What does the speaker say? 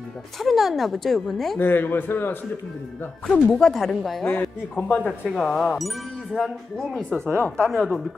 새로 나왔나 보죠, 이번에? 네, 이번에 새로 나온 신제품들입니다. 그럼 뭐가 다른가요? 네, 이 건반 자체가 미세한 우음이 있어서요. 땀이 나도.